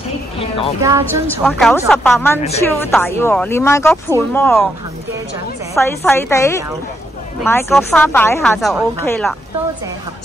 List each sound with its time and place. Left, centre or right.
0.4 s speech: centre
0.8 s speech: centre
1.2 s speech: centre
5.8 s speech: centre